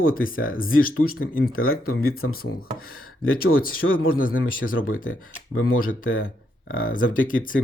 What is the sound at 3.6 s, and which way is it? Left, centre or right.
Speech, left.